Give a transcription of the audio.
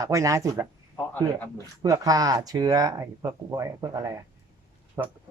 ตากไว้นานสุดอะ เพราะอะไรครับลุง เพื่อฆ่าเชื้อไอ้พวกอะไรอะ พวก